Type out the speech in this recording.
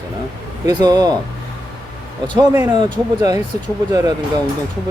저는. 그래서 처음에는 초보자, 헬스 초보자라든가 운동 초보자.